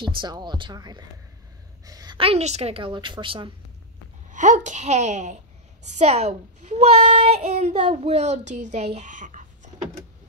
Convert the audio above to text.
Pizza all the time. I'm just gonna go look for some. Okay, so what in the world do they have?